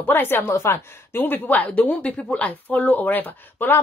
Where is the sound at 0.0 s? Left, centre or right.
Left.